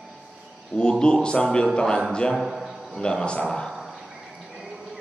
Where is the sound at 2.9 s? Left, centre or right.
Centre.